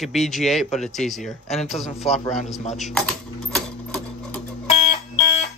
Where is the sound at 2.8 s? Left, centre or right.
Centre.